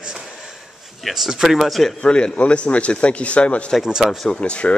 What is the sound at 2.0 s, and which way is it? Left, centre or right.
Speech, left.